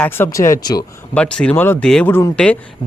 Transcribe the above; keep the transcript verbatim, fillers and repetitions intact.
Accept చేయొచ్చు. But సినిమాలో దేవుడు ఉంటే.